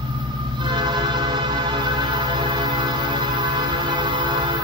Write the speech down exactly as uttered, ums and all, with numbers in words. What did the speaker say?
(no speech)